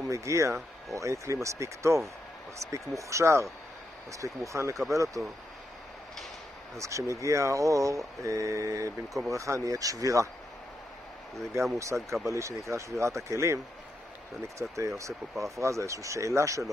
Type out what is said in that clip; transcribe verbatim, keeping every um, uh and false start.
מגיע, או אין כלי מספיק טוב, מספיק מוכשר, מספיק מוכן לקבל אותו, אז כשמגיע האור, במקום ברכה נהיית שבירה. זה גם מושג קבלי שנקרא שבירת הכלים, ואני קצת עושה פה פרפרזה, איזושהי שאלה שלו.